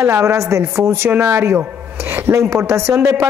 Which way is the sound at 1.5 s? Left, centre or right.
Right.